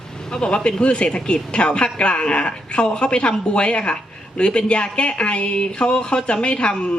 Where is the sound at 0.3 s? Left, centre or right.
Left.